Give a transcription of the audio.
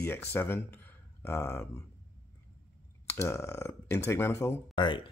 ZX7 intake manifold. All right,